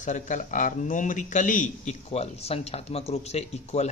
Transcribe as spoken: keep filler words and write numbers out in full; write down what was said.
Circle are numerically equal, संख्यात्मक रूप से इक्वल।